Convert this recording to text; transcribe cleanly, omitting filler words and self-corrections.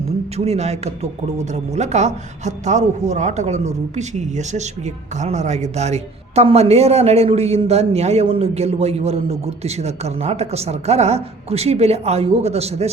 ಮುಂಚೂಣಿ ನಾಯಕತ್ವ ಕೊಡುವುದರ ಮೂಲಕ ಹತ್ತಾರು ಹೋರಾಟಗಳನ್ನು ರೂಪಿಸಿ ಯಶಸ್ವಿಗೆ ಕಾರಣರಾಗಿದ್ದಾರೆ. ತಮ್ಮ ನೇರ ನಡೆನುಡಿಯಿಂದ ನ್ಯಾಯವನ್ನು ಗೆಲ್ಲುವ ಇವರನ್ನು ಗುರುತಿಸಿದ ಕರ್ನಾಟಕ ಸರ್ಕಾರ ಕೃಷಿ ಬೆಲೆ ಆಯೋಗದ ಸದಸ್ಯ.